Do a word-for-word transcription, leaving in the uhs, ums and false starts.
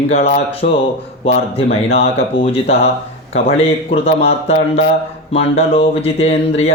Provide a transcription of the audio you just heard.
పింగళాక్షో వార్ధిమైనాకపూజిత కబళీకృతమార్తాండ మండలో విజితేంద్రియ.